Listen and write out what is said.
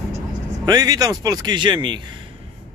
No i witam z polskiej ziemi.